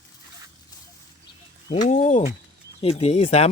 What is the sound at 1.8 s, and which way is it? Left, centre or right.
Speech, left.